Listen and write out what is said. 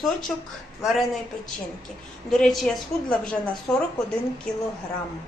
Кусочок вареної печінки. До речі, я схудла вже на 41 кілограм.